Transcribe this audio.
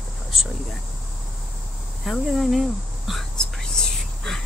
I'll show you that. Now look at that nail. It's pretty.